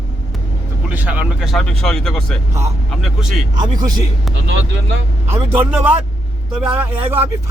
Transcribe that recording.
তো পুলিশ আপনাকে সার্বিক সহযোগিতা করছে? হ্যাঁ। আপনি খুশি? আমি খুশি। ধন্যবাদ দিবেন না? আমি ধন্যবাদ, তবে আমি।